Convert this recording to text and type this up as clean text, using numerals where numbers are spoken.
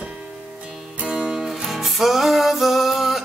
Further.